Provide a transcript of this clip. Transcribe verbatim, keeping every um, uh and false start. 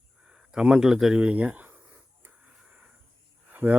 கமெண்ட்டில் தெரிவிங்க. வேறு.